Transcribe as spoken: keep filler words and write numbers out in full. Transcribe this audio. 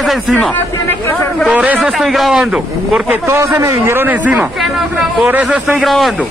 Encima. Por eso estoy grabando, porque todos se me vinieron encima. Por eso estoy grabando.